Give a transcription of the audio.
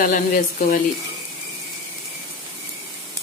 మసాలాను వేసుకోవాలి.